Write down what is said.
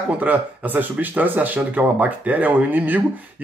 Contra essas substâncias, achando que é uma bactéria, é um inimigo.